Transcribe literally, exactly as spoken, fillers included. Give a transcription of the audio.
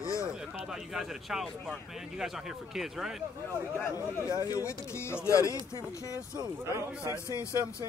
Yeah, I called out you guys at a child's park, man. You guys aren't here for kids, right? We out here with the kids. Yeah, these people kids too. They sixteen, seventeen.